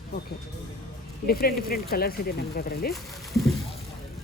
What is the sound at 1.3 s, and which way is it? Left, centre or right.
Speech, left.